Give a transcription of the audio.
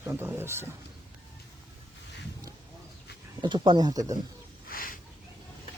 আক্রান্ত হয়ে আছে। একটু পানি হাতে দেন।